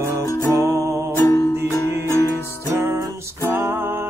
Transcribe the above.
Upon the eastern sky.